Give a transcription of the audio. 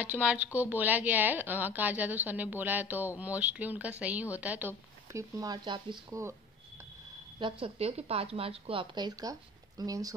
5 मार्च को बोला गया है, आकाश यादव सर ने बोला है, तो मोस्टली उनका सही होता है। तो 5 मार्च आप इसको रख सकते हो कि 5 मार्च को आपका इसका मेंस।